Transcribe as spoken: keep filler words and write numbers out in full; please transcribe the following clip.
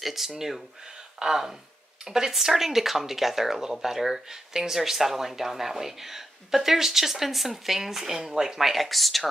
It's new. Um, but it's starting to come together a little better. Things are settling down that way. But there's just been some things in like my external.